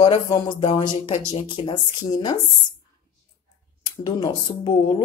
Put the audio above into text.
Agora, vamos dar uma ajeitadinha aqui nas quinas do nosso bolo.